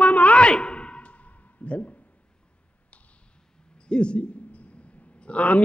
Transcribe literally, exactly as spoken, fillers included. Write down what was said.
Am I? Then, you see, আমি।